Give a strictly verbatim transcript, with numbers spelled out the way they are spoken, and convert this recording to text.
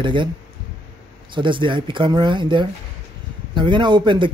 Again. So that's the I P camera in there. Now we're gonna open the